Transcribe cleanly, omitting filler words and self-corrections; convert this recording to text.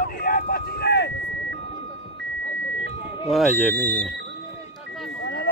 Vai, mie.